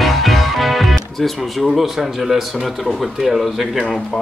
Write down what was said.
Zdaj smo že v Los Angelesu, noter v hotelu, zdaj gremo pa.